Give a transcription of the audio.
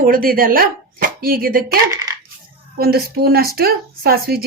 ಉಳಿದಿದೆಲ್ಲ. ಈಗ ಇದಕ್ಕೆ ಒಂದು ಸ್ಪೂನಷ್ಟು ಸಾಸಿವೆ.